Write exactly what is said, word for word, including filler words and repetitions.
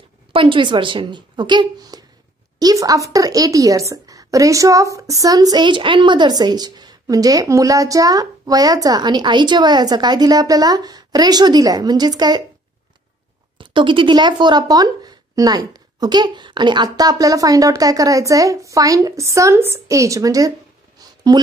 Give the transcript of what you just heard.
पंचवीस वर्षांनी. Okay, if after eight years ratio of son's age and mother's age, म्हणजे मुलाच्या वयाचा आणि आईच्या वयाचा काय दिलाय आपल्याला? रेशो दिलाय. म्हणजेच काय, तो किती दिलाय? Four upon nine. Okay, आणि आता आपल्याला फाइंड आउट काय करायचं आहे? Find sons age, म्हणजे.